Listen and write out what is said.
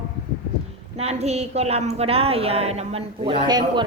นานทีก็ลำก็ได้ยายนะมันปวดแข้งปวด